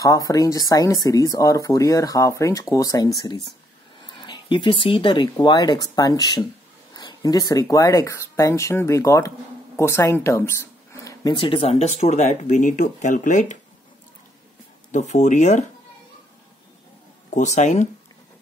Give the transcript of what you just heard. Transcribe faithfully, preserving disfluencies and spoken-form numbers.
Half range sine series or Fourier half range cosine series. If you see the required expansion, in this required expansion we got cosine terms, means it is understood that we need to calculate the Fourier cosine.